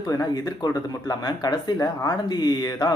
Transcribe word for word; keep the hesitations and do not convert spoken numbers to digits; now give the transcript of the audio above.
எதிர்கொள்றது மட்டும் இல்லாம கடைசியில ஆனந்தி தான்.